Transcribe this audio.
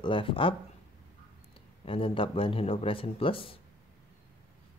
Left up and then tap one hand operation plus.